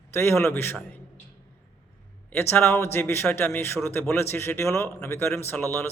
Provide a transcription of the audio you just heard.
তো এই হলো বিষয়। এছাড়াও যে বিষয়টা আমি শুরুতে বলেছি সেটি হলো নবী করিম সাল্লাল্লাহু আলাইহি।